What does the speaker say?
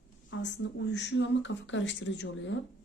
Aslında uyuşuyor ama kafa karıştırıcı oluyor.